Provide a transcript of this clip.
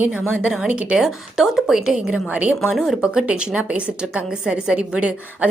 நாம அந்த ராணி கிட்ட தோத்து போயிட்டேங்கிற மாதிரி மனு ஒரு பக்கம் டென்ஷனா பேசிட்டு இருக்காங்க. சரி சரி விடு, அது.